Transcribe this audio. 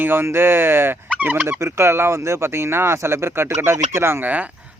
நீங்கள் வந்து இப்போ இந்த பிற்களெல்லாம் வந்து பார்த்திங்கன்னா சில பேர் கட்டுக்கட்டாக விற்கிறாங்க.